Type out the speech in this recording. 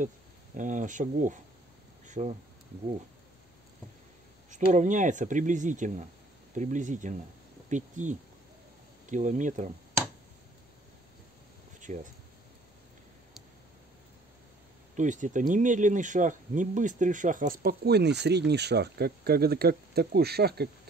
Шагов. Шагов. Что равняется приблизительно 5 километрам в час. То есть это не медленный шаг, не быстрый шаг, а спокойный средний шаг. Как такой шаг, как